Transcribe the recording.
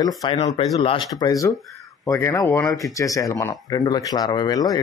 Final price, last price, ఓకేనా? ఓనర్కి ఇచ్చేసేయాలి మనం 2,60,000లో.